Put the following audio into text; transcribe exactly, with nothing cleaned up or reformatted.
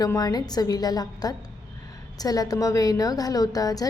प्रमाणे चवीला लागतात. चला तर मग वेळ न घालवता.